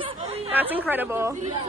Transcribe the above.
That's incredible.